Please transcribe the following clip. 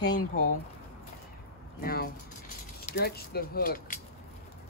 Cane pole. Now, stretch the hook.